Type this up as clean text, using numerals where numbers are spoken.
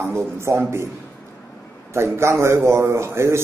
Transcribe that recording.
路唔方便。突然間佢喺。